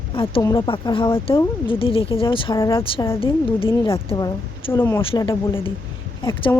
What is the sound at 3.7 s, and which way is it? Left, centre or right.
Speech, centre.